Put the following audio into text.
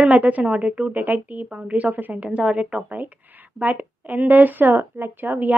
Methods in order to detect the boundaries of a sentence or a topic. But in this lecture, we